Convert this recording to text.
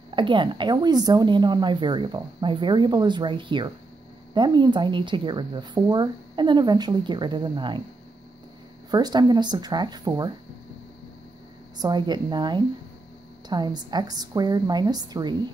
Again, I always zone in on my variable. My variable is right here. That means I need to get rid of the 4 and then eventually get rid of the 9. First, I'm going to subtract 4. So I get 9 times x squared minus 3.